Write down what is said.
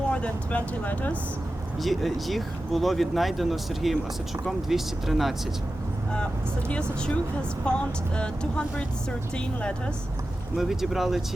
More than 20 letters. Їх було віднайдено Сергієм Осадчуком 213. Serhiy Osachuk has found 213 letters. Ми відібрали ті,